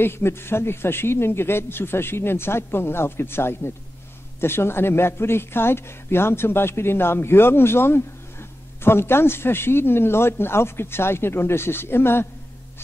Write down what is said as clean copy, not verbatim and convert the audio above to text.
Mit völlig verschiedenen Geräten zu verschiedenen Zeitpunkten aufgezeichnet. Das ist schon eine Merkwürdigkeit. Wir haben zum Beispiel den Namen Jürgenson von ganz verschiedenen Leuten aufgezeichnet und es ist immer